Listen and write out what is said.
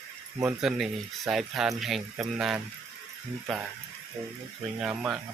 มนต์เสน่ห์สายธารแห่งตำนาน หินป่าโอ้สวยงามมากครับ